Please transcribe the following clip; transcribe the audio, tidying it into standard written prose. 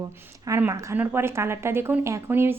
আর মাখানোর পরে কালারটা দেখুন, এখনই।